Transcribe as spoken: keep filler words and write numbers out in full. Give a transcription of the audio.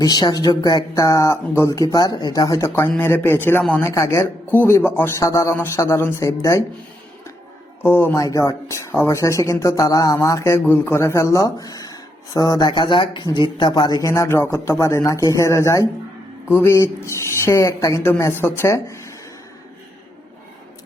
বিশ্বাসযোগ্য একটা গোলকিপার। এটা হয়তো কয়েন মেরে পেয়েছিলাম অনেক আগের। খুবই অসাধারণ অসাধারণ সেভ দেয়। ও মাই গড, অবশেষে কিন্তু তারা আমাকে গোল করে ফেললো। সো দেখা যাক জিততে পারি কিনা, ড্র করতে পারি নাকি হেরে যায়। খুবই সে একটা কিন্তু ম্যাচ হচ্ছে।